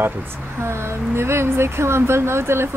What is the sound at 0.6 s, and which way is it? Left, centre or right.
Speech, right.